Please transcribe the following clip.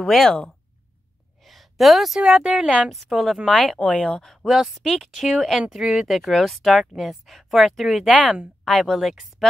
Will. Those who have their lamps full of my oil will speak to and through the gross darkness, for through them I will expose.